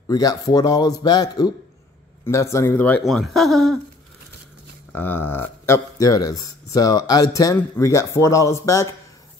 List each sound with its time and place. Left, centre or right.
0.1 s speech: centre
4.9 s speech: centre